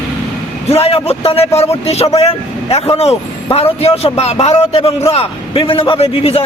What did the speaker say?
জুলাই অভ্যুত্থানের পরবর্তী সময়ে এখনো ভারত এবং বিভিন্নভাবে।